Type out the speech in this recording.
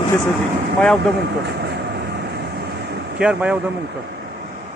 Ce să zic, mai au de muncă. Chiar mai au de muncă.